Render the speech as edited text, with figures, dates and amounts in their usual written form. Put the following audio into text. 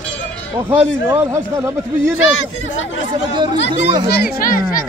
وخالد والحاج خالد ما تبيناش. أنا داير واحد.